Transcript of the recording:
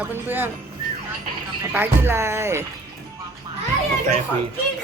เพื่อนๆป๊ากินอะไร กาแฟฟรี